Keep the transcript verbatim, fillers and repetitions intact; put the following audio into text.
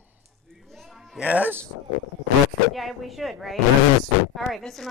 Yes? Yeah, we should, right? Yes. All right, Mister.